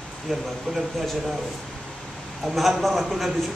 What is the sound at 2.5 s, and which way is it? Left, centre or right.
Speech, centre.